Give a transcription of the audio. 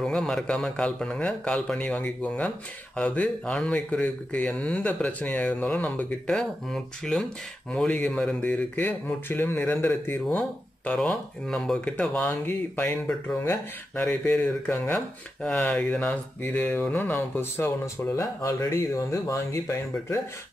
மறக்காமல் கால் பண்ணுங்கள். கால் பண்ணி வாங்கிக்கோங்க. அதாவது ஆண்மை குறைவுக்கு எந்த பிரச்சனையாக இருந்தாலும் நம்ம கிட்ட முற்றிலும் மூலிகை மருந்து இருக்குது. முற்றிலும் நிரந்தர தீர்வும் தரோம். நம்ம கிட்ட வாங்கி பயன்பெற்றவங்க நிறைய பேர் இருக்காங்க. இது ஒன்றும் நான் புதுசாக ஒன்றும் சொல்லலை. ஆல்ரெடி இது வந்து வாங்கி பயன்பெற்று.